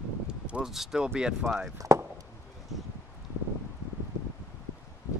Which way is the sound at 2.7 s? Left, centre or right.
Centre.